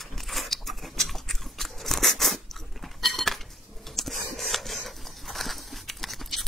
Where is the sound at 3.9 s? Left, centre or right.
Centre.